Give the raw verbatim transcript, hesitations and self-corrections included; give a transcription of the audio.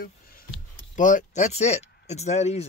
But that's it. It's that easy.